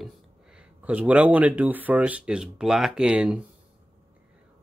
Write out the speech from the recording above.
Because what I want to do first is block in.